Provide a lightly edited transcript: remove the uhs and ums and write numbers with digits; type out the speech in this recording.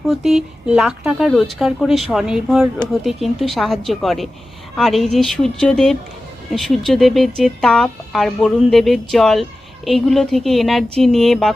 প্রতি লাখ টাকা রোজগার করে স্বনির্ভর হতে কিন্তু সাহায্য করে। আর এই যে সূর্যদেবের যে তাপ আর বরুণদেবের জল, এইগুলো থেকে এনার্জি নিয়ে বা।